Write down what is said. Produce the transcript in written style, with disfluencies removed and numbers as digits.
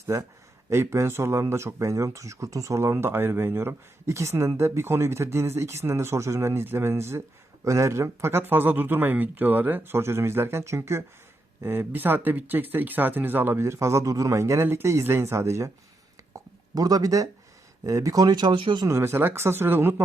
De Eyüp Bey'in sorularını da çok beğeniyorum. Tunç Kurt'un sorularını da ayrı beğeniyorum. İkisinden de bir konuyu bitirdiğinizde ikisinden de soru çözümlerini izlemenizi öneririm. Fakat fazla durdurmayın videoları soru çözümü izlerken. Çünkü bir saatte bitecekse 2 saatinizi alabilir. Fazla durdurmayın. Genellikle izleyin sadece. Burada bir de bir konuyu çalışıyorsunuz mesela, kısa sürede unutma.